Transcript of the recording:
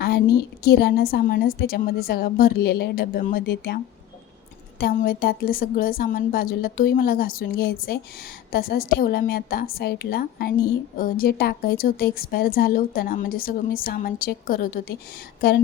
आणि किराणा सामानच त्याच्यामध्ये सगळं भरलेलं आहे डब्यामध्ये त्यामुळे त्यातलं सगळं सामान बाजूला, तोही मला घासून घ्यायचा आहे. तसाच ठेवला मी आता साईडला. आणि जे टाकायचं होतं, एक्सपायर झालं होतं ना, म्हणजे सगळं मी सामान चेक करत होते, कारण.